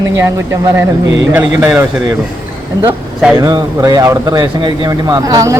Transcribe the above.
ഞാൻ കുറ്റം പറയാനൊന്നും ഗെയിം കളിക്കണ്ടായില്ല പക്ഷേ രേണു. എന്തോ? രേണു അവിടുത്തെ റേഷൻ കഴിക്കാൻ വേണ്ടി മാത്രം.